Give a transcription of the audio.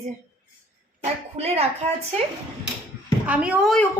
Bag খুলে রাখা আছে। আমি ওই।